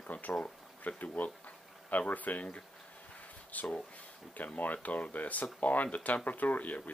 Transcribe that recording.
Control pretty well everything, so we can monitor the set point, the temperature. Here we